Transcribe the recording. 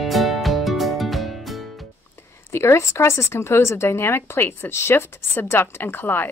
The Earth's crust is composed of dynamic plates that shift, subduct, and collide.